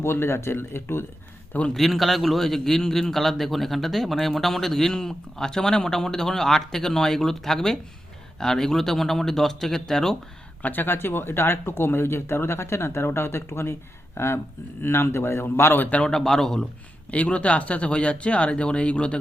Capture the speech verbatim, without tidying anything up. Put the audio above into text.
বদলে যাচ্ছে একটু। দেখুন গ্রিন কালারগুলো, এই যে green green colour দেখুন এখানটাতে, মানে মোটামুটি গ্রিন আছে, মানে মোটামুটি দেখুন আট থেকে নয় এগুলোতে থাকবে, আর এগুলোতে মোটামুটি দশ থেকে তেরো কাছাকাছি। এটা আরেকটু কমে, এই যে তেরো দেখাচ্ছে না, তেরোটা হয়তো একটুখানি নামতে পারে। দেখুন বারো, তেরোটা বারো হলো, এইগুলোতে আস্তে আস্তে হয়ে যাচ্ছে। আর এই দেখুন এইগুলোতে।